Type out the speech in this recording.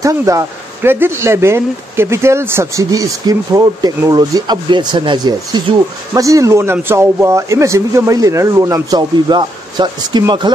ꯃꯊꯪꯗ Credit Level Capital Subsidy Scheme for Technology Upgradation ꯍꯥꯏꯁꯦ, ꯁꯤꯁꯨ ꯃꯁꯤ ꯂꯣꯟ ꯌꯥꯝ ꯆꯥꯎꯕ, MSMEꯒ ꯃꯔꯤ ꯂꯩꯅꯅ ꯂꯣꯟ ꯌꯥꯝ ꯆꯥꯎ ꯄꯤꯕ ꯁ꯭ꯀꯤꯝ ꯃꯈꯜ꯫